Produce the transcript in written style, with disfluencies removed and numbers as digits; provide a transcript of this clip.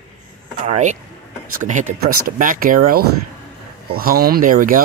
Alright, just gonna hit the press the back arrow. Home, there we go.